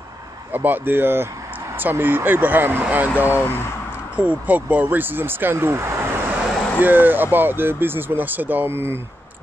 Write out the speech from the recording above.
About the Tammy Abraham and Paul Pogba racism scandal. Yeah, about the business when I said.